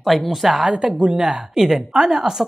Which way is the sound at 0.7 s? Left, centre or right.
Centre.